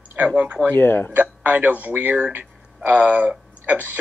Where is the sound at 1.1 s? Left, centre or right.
Right.